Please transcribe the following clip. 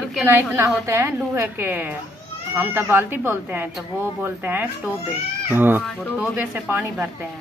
इतना इतना होते हैं लोहे के, हम तो बाल्टी बोलते हैं तो वो बोलते हैं टोबे। हाँ। वो टोबे से पानी भरते हैं।